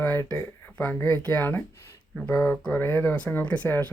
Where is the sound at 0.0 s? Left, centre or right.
Left.